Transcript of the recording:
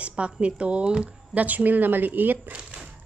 Pack nitong Dutch Mill na maliit.